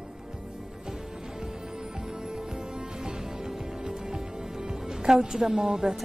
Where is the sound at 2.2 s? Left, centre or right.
Centre.